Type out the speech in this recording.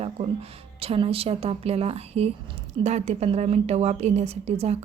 टाकून छान अशी आता आपल्याला ही 10 ते 15 मिनटं वाफ येण्यासाठी झाकण.